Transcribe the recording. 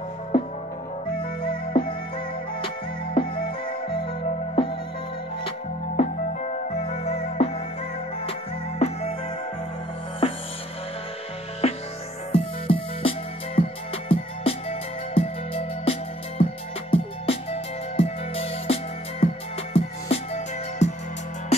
(no speech)